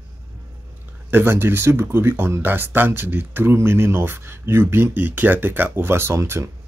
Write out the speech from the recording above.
Evangelist Ebuka Obi understands the true meaning of you being a caretaker over something.